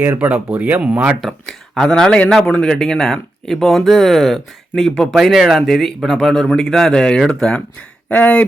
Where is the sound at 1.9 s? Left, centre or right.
Centre.